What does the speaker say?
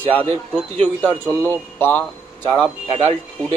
যাদের প্রতিযোগিতার জন্য বা যারা অ্যাডাল্টহুডে।